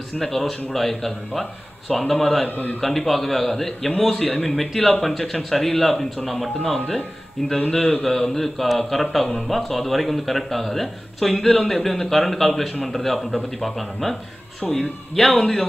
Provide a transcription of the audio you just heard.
சின்ன கரோஷன் கூட ஆயிருக்காது நண்பா. ஸோ அந்த மாதிரி தான் இருக்கும். இது கண்டிப்பாகவே ஆகாது. MOC, I mean material of construction சரியில்லை அப்படின்னு சொன்னால் மட்டும்தான் வந்து இந்த வந்து கரெக்ட் ஆகும் நண்பா. ஸோ அது வரைக்கும் வந்து கரெக்ட் ஆகாது. ஸோ இந்த இதில் வந்து எப்படி வந்து கரண்ட் கால்குலேஷன் பண்ணுறது அப்படின்றத பற்றி பார்க்கலாம் நம்ம. ஸோ இது ஏன் வந்து இதை